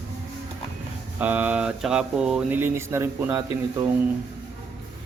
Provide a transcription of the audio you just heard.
Tsaka po nilinis na rin po natin itong